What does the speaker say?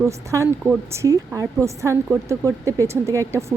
প্রস্থান করছি। আর প্রস্থান করতে করতে পেছন থেকে একটা।